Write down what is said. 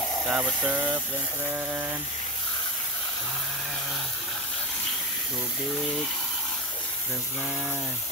Excavator, friend, friend. Wow. Too big, friend, friend.